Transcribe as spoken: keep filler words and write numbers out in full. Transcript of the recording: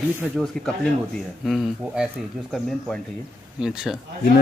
बीच में जो उसकी कपलिंग होती है वो ऐसे ही, जो उसका मेन पॉइंट है ये। अच्छा। ये।